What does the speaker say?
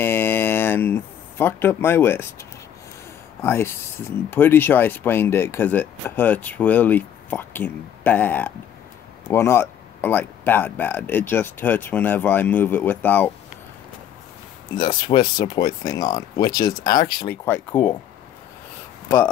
And fucked up my wrist. I'm pretty sure I sprained it because it hurts really fucking bad. Well, not like bad bad. It just hurts whenever I move it without the Swift support thing on, which is actually quite cool. But